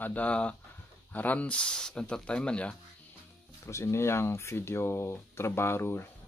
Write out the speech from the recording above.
Ada Rans Entertainment ya. Terus ini yang video terbaru.